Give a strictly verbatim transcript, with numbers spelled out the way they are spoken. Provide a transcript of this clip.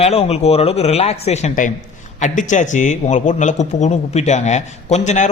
மேலே உங்களுக்கு ஓரளவுக்கு ரிலாக்ஸேஷன் டைம் அடிச்சாச்சு. உங்களை போட்டு நல்லா குப்பு குப்புன்னு குப்பிட்டாங்க. கொஞ்ச நேரம்.